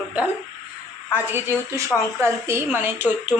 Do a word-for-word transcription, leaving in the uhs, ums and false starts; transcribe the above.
ডাল। আজকে যেহেতু সংক্রান্তি, মানে চৈত্র।